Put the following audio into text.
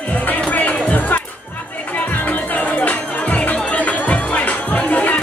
And ready to fight. I bet ya I'ma throw them like the haters feeling the fight.